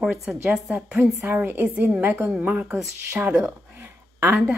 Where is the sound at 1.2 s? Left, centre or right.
Right.